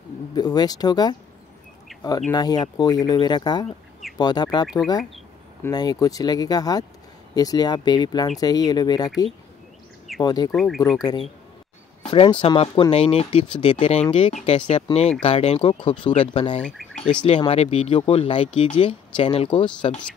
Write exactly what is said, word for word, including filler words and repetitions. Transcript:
Waste होगा और ना ही आपको एलोवेरा का पौधा प्राप्त होगा, ना ही कुछ लगेगा हाथ। इसलिए आप बेबी प्लांट से ही एलोवेरा की पौधे को ग्रो करें। फ्रेंड्स, हम आपको नई नई टिप्स देते रहेंगे कैसे अपने गार्डन को खूबसूरत बनाएं। इसलिए हमारे वीडियो को लाइक कीजिए, चैनल को सब्सक्राइब।